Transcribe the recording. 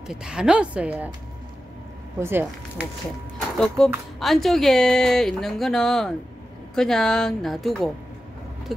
이렇게 다 넣었어요. 보세요. 이렇게 조금 안쪽에 있는 거는 그냥 놔두고.